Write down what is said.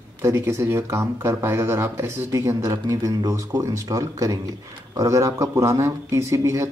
तरीके से जो है काम कर पाएगा अगर आप SSD के अंदर अपनी विंडोज़ को इंस्टॉल करेंगे। और अगर आपका पुराना PC भी है।